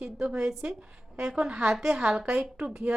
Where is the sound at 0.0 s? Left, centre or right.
Centre.